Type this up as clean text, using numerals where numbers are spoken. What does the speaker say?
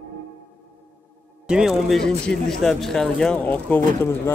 2015-yilda ishlab chiqarilgan oq Cobaltimiz bilan.